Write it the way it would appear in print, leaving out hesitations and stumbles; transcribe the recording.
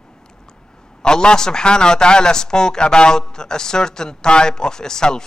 Allah subhanahu wa ta'ala spoke about a certain type of a self.